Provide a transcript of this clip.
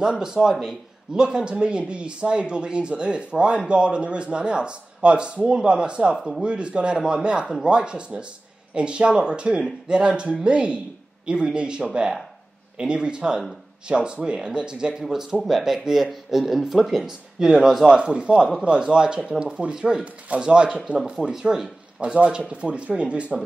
None beside me. Look unto me and be ye saved, all the ends of the earth, for I am God and there is none else. I have sworn by myself, the word has gone out of my mouth in righteousness, and shall not return, that unto me every knee shall bow, and every tongue shall swear. And that's exactly what it's talking about back there in Philippians. You know, in Isaiah 45, look at Isaiah chapter number 43. Isaiah chapter number 43. Isaiah chapter 43 and verse number